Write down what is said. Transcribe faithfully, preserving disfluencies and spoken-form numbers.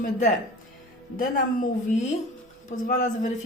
D. D nam mówi, pozwala zweryfikować.